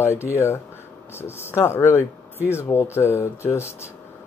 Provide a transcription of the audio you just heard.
Idea. It's not really feasible to just